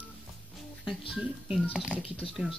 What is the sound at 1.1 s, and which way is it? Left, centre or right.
Speech, centre.